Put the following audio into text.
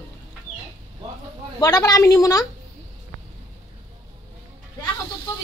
বড় আবার আমি নিমু না। এখন তো।